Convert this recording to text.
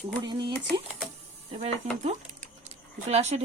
ঘুরিয়ে নিয়েছি। এবারে কিন্তু গ্লাসে।